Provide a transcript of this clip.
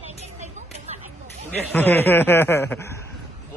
Biết rồi.